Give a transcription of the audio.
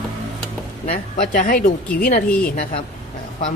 นะว่าจะให้ดูดกี่วินาทีนะครับความ